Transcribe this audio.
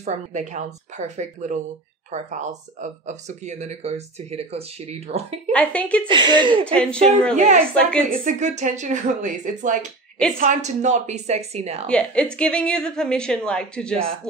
From the accounts, perfect little profiles of Suki, and then it goes to Hideko's shitty drawing. I think it's a good tension release. Yeah, exactly. Like it's a good tension release. It's like, it's time to not be sexy now. Yeah, it's giving you the permission, like, to just